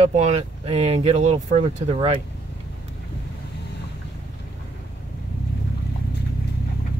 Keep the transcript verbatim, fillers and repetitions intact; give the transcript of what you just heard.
Up on it and get a little further to the right.